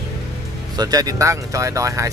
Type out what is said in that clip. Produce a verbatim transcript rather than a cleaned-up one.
สนใจติดตั้งจอ Android High.